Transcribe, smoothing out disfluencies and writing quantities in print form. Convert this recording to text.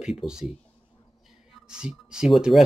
people see. See what the rest